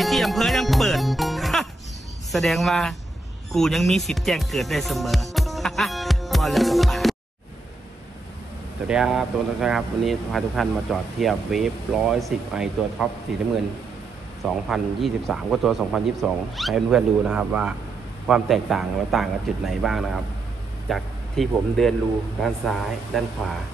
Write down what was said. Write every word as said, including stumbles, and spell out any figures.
ที่อำเภอยังเปิด แสดงว่า กูยังมีสิทธิ์แจ้งเกิดได้เสมอ ว่าแล้วก็ป่า สวัสดีครับตัวนะครับวันนี้พาทุกท่านมาจอดเทียบเวฟร้อยสิบไอตัวท็อปสีน้ำเงิน สองพันยี่สิบสาม ก็ตัว สองพันยี่สิบสอง ให้เพื่อนๆดูนะครับว่าความแตกต่างมันต่างกันจุดไหนบ้างนะครับ จากที่ผมเดินรูด้านซ้ายด้านขวา